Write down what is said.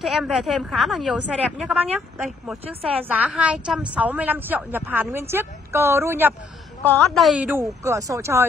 Thì em về thêm khá là nhiều xe đẹp nhé các bác nhé. Đây, một chiếc xe giá 265 triệu nhập Hàn nguyên chiếc, cờ đuôi nhập, có đầy đủ cửa sổ trời.